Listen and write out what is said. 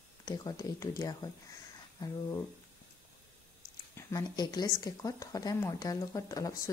কেকত এইটো দিয়া হয়। আৰু মানে এগলেছ কেকত সদায় ময়দাৰ লগত অলপ।